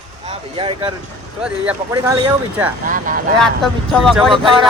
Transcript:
આ ભૈયા કર તો પકોડી ખા લઈ આવો બીછા. ના ના, આજ તો બીછો પકોડી.